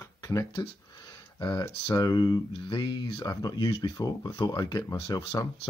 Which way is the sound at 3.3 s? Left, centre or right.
Left.